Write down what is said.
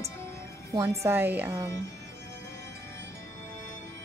Once I